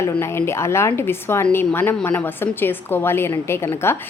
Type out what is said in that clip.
ఉన్నాయండి. అలాంటి విశ్వాన్ని మనం మన వశం చేసుకోవాలి అని అంటే కనుక.